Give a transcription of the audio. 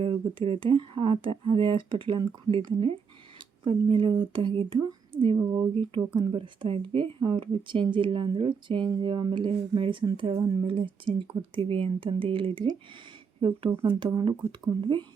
ಗೊತ್ತಿರುತ್ತೆ. ಅದೇ ಹಾಸ್ಪಿಟ್ಲ್ ಅಂದ್ಕೊಂಡಿದ್ದಾನೆ. ಬಂದಮೇಲೆ ಗೊತ್ತಾಗಿದ್ದು. ಇವಾಗ ಹೋಗಿ ಟೋಕನ್ ಬರೆಸ್ತಾ ಇದ್ವಿ. ಅವರು ಚೇಂಜ್ ಇಲ್ಲ ಅಂದರು. ಚೇಂಜ್ ಆಮೇಲೆ ಮೆಡಿಸನ್ ತಗೊಂಡ್ಮೇಲೆ ಚೇಂಜ್ ಕೊಡ್ತೀವಿ ಅಂತಂದು ಹೇಳಿದ್ವಿ. ಇವಾಗ ಟೋಕನ್ ತೊಗೊಂಡು ಕೂತ್ಕೊಂಡ್ವಿ.